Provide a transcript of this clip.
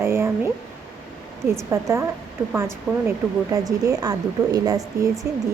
আমি তেজপাতা, একটু পাঁচফোড়ন, একটু গোটা জিরে আর দুটো এলাচ দিয়েছি। দিয়ে।